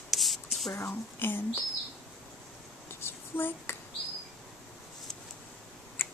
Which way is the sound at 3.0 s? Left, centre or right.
Left.